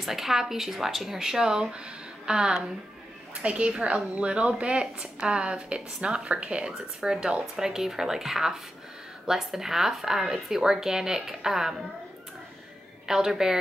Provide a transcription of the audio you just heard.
Like happy, she's watching her show. I gave her a little bit of, it's not for kids, it's for adults, but I gave her like half, less than half. It's the organic elderberry.